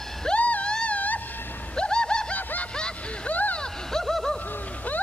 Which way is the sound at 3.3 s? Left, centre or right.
Left.